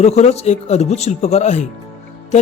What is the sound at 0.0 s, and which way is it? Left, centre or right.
Speech, centre.